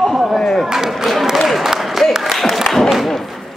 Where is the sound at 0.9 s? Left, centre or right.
Centre.